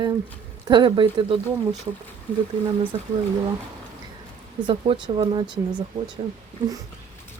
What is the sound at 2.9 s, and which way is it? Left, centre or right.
Speech, right.